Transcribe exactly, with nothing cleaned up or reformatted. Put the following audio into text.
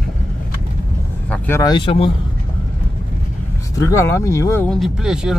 Dar chiar aici, mă, striga la mine, bă, unde pleci? El.